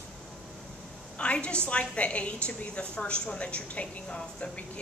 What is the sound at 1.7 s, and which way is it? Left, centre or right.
A woman's voice, left.